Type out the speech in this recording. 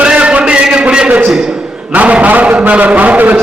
கொண்டு இயங்கக்கூடிய கட்சி. நாம பணத்துக்கு மேல பணத்தை வச்சு.